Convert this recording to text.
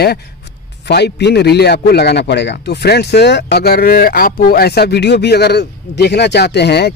5 pin relay आपको लगाना पड़ेगा। तो फ्रेंड्स, अगर आप ऐसा वीडियो भी अगर देखना चाहते हैं।